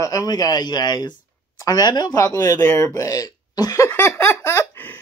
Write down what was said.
Oh my god, you guys. I mean, I know I'm popular there, but.